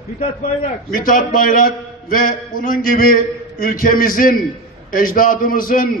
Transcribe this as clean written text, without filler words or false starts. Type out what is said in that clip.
Mithat Bayrak. Mithat Bayrak ve bunun gibi ülkemizin, ecdadımızın.